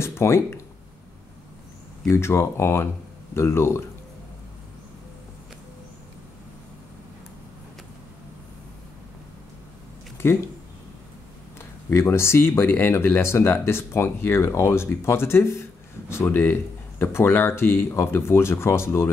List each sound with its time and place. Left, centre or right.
0.0 s a sound: left
2.0 s speech: left
10.2 s speech: left
11.9 s speech: left